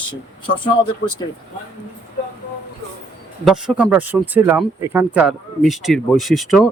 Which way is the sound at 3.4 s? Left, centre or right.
Centre.